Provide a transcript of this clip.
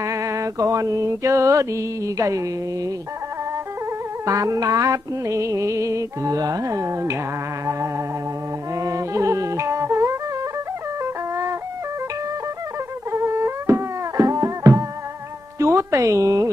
Con chớ đi gầy tan nát cửa nhà. Chúa tình.